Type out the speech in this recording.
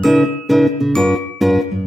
(no speech)